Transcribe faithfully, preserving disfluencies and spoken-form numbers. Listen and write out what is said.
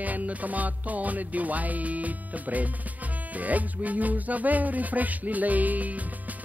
And the tomato on the white bread. The eggs we use are very freshly laid.